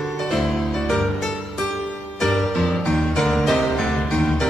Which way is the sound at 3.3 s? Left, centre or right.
Centre.